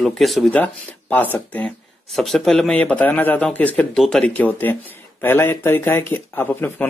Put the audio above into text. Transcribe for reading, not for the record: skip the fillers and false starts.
लोग की सुविधा पा सकते हैं। सबसे पहले मैं ये बताना चाहता हूँ कि इसके दो तरीके होते हैं। पहला एक तरीका है कि आप अपने फोन